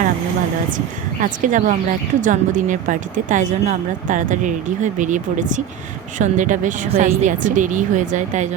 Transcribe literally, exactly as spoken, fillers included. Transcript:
আর আমিও ভালো আছি। আজকে যাব আমরা একটু জন্মদিনের পার্টিতে, তাই জন্য আমরা তাড়াতাড়ি রেডি হয়ে বেরিয়ে পড়েছি। সন্ধ্যেটা বেশ হয়েই গেছে, দেরি হয়ে যায় তাই জন্য।